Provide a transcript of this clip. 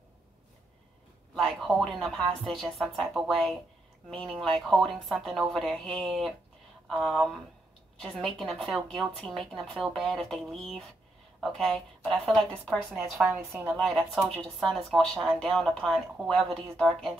Like holding them hostage in some type of way, meaning like holding something over their head, just making them feel guilty, making them feel bad if they leave, okay? But I feel like this person has finally seen the light. I told you the sun is going to shine down upon whoever these dark